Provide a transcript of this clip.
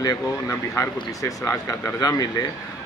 को न बिहार को विशेष राज्य का दर्जा मिले।